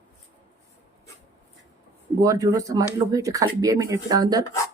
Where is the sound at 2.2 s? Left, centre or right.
Centre.